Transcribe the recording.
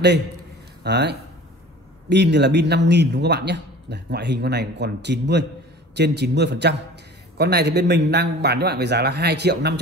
Đấy. Pin thì là pin 5000 đúng không các bạn nhé. Đây, ngoại hình con này còn 90 trên 90%. Con này thì bên mình đang bán cho bạn với giá là 2 triệu 500.